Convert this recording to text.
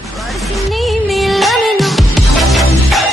But if you need me, let me know.